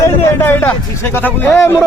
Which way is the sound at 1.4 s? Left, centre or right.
Left.